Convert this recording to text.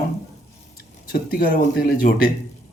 সত্যিকারে বলতে গেলে জোটে।